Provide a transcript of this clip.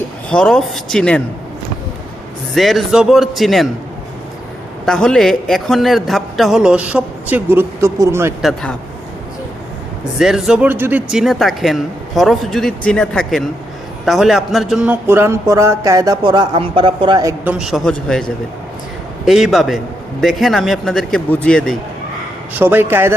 হরফ চিনেন, জের জবর চিনেন, তাহলে এখনের ধাপটা হলো সবচেয়ে গুরুত্বপূর্ণ একটা ধাপ। জের জবর যদি চিনে থাকেন, হরফ যদি চিনে থাকেন, তাহলে আপনার জন্য কোরআন পড়া, কায়দা পড়া, আমপারা পড়া একদম সহজ হয়ে যাবে। এইভাবে দেখেন, আমি আপনাদেরকে বুঝিয়ে দিই। সবাই কায়দা।